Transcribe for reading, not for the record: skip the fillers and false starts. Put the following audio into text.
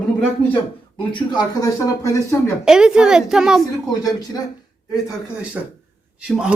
Bunu bırakmayacağım. Bunu çünkü arkadaşlarla paylaşacağım ya. Evet, tamam. Sadece İksiri koyacağım içine. Evet arkadaşlar. Şimdi.